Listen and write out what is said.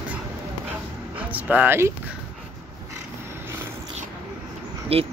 Spike.